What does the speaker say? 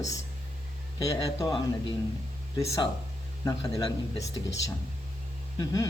Kaya ito ang naging result ng kanilang investigation.